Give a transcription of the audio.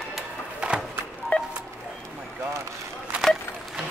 Oh my gosh.